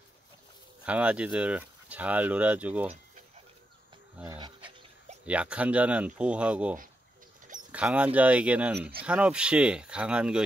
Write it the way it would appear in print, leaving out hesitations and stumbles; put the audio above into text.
강아지들 잘 놀아주고, 약한 자는 보호하고 강한 자에게는 한없이 강한.